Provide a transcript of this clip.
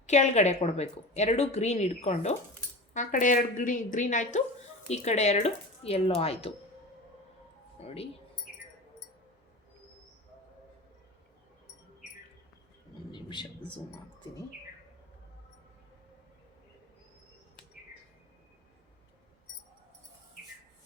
ಕೆಳಗಡೆ ಕೊಡಬೇಕು. ಎರಡು ಗ್ರೀನ್ ಹಿಡ್ಕೊಂಡು ಆ ಕಡೆ ಎರಡು ಗ್ರೀನ್ ಆಯಿತು, ಈ ಕಡೆ ಎರಡು ಯೆಲ್ಲೋ ಆಯಿತು. ನೋಡಿ, ಒಂದು ನಿಮಿಷ ಝೂಮ್ ಹಾಕ್ತೀನಿ.